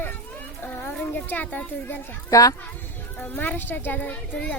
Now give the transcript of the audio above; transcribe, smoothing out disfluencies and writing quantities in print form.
औरंगजेबच्या हातावर तुरी झाल्या. का? महाराष्ट्रात जादा तुरी.